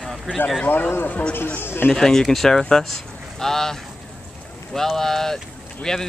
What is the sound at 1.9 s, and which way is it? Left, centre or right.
Speech, centre.